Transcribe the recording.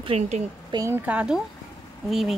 Printing, paint కాదు, weaving.